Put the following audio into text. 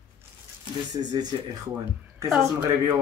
This is it يا اخوان، قصص مغربية.